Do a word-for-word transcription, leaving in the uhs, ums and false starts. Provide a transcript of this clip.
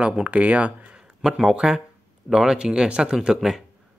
Là một cái uh, mất máu khác, đó là chính là sát thương thực này.